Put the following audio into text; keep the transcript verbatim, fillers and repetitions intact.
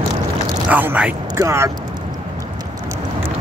Oh my God.